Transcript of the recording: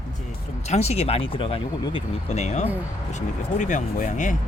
이제 좀 장식이 많이 들어간 요게 좀 이쁘네요. 네. 보시면 이렇게 호리병 모양의.